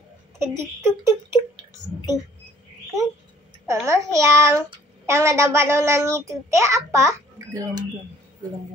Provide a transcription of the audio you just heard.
Jadi tuk tuk tuk gitu. Kan? Mama, yang ada balonan itu teh apa? Gelembung. Gelembung.